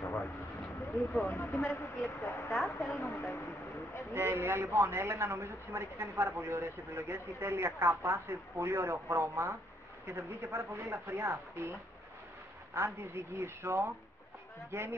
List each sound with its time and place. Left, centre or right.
0.0 s vehicle: left
1.2 s speech: left
2.5 s a woman's voice: centre
2.9 s speech: left
4.1 s a woman's voice: right
12.7 s a woman's voice: right